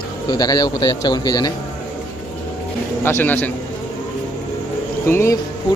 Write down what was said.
তো দেখা যাক কোথায় যাচ্ছে এখন, কে জানে। আসেন আসেন। তুমি ফুড।